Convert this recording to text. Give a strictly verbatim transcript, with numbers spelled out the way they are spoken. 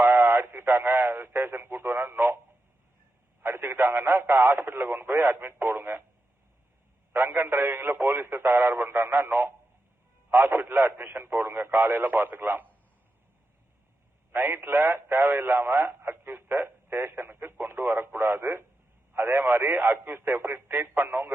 அடிச்சுக்கிட்டாங்க station கூட்டு வரணும், no. அடிச்சுக்கிட்டாங்கன்னா ஹாஸ்பிட்டலுக்கு கொண்டு போய் அட்மிட் போடுங்க. ட்ரங்க் அண்ட் டிரைவிங்ல போலீஸ்ல தகராறு பண்றாங்கன்னா நோ, ஹாஸ்பிட்டல்ல அட்மிஷன் போடுங்க, காலையில பாத்துக்கலாம். நைட்ல தேவையில்லாம அக்யூஸ்ட ஸ்டேஷனுக்கு கொண்டு வரக்கூடாது. அதே மாதிரி அக்யூஸ்ட எப்படி ட்ரீட் பண்ணுங்கிற.